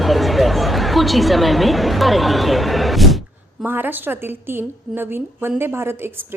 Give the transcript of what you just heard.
Express कुछ ही समय में आ रही है। महाराष्ट्रातील तीन नवीन वंदे भारत एक्सप्रेस.